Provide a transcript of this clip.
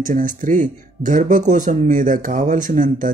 స్త్రీ గర్భకోశం మీద కావలసినంత.